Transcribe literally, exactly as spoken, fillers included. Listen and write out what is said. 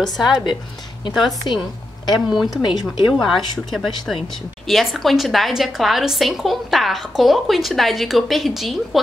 Sabe? Então, assim, é muito mesmo. Eu acho que é bastante. E essa quantidade, é claro, sem contar com a quantidade que eu perdi enquanto